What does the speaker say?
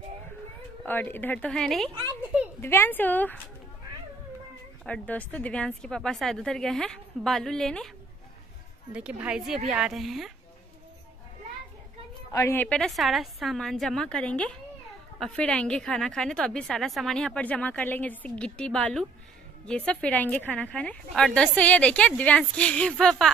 और इधर तो है नहीं दिव्यांशु। और दोस्तों दिव्यांश के पापा शायद उधर गए हैं बालू लेने। देखिए भाई जी अभी आ रहे हैं। और यहीं पर ना सारा सामान जमा करेंगे और फिर आएंगे खाना खाने। तो अभी सारा सामान यहाँ पर जमा कर लेंगे, जैसे गिट्टी बालू ये सब, फिर आएंगे खाना खाने। और दोस्तों ये देखिए दिव्यांश के पापा।